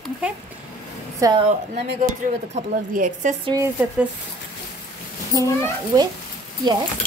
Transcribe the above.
Okay, so let me go through with a couple of the accessories that this came with. Yes.